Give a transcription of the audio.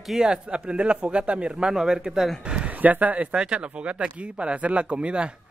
Aquí a prender la fogata, mi hermano, a ver qué tal. Ya está hecha la fogata aquí para hacer la comida.